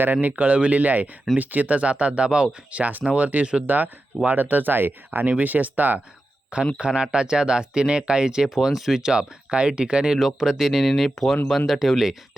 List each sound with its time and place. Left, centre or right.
0.0 s speech: right
5.4 s speech: right
6.7 s speech: right; by 9.0 s centre
9.0 s speech: right
10.2 s speech: centre